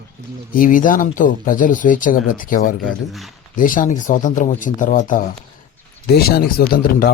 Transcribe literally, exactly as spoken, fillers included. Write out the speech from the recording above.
ఈ విధానంతో ప్రజలు స్వేచ్ఛగా బ్రతికేవారు కాదు. దేశానికి స్వాతంత్రం వచ్చిన తర్వాత, దేశానికి స్వతంత్రం.